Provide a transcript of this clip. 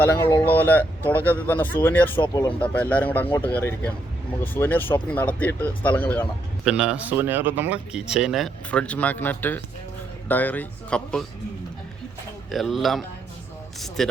സ്ഥലങ്ങളുള്ള പോലെ തുടക്കത്തിൽ തന്നെ സുവനിയർ ഷോപ്പുകളുണ്ട്. അപ്പോൾ എല്ലാവരും കൂടെ അങ്ങോട്ട് കയറിയിരിക്കുകയാണ്. നമുക്ക് സുവനിയർ ഷോപ്പിംഗ് നടത്തിയിട്ട് സ്ഥലങ്ങൾ കാണാം. പിന്നെ സുവനിയർ നമ്മൾ key chain, fridge magnet, diary, cup എല്ലാം. സ്ഥിരം.